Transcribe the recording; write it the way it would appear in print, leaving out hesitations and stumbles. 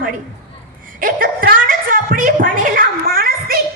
મળી. એક ત્રણ ચોપડી ભણેલા માણસની.